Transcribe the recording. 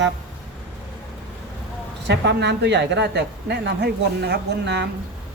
ครับ ใช้ปั๊มน้ำตัวใหญ่ก็ได้แต่แนะนำให้วนนะครับ วนน้ำ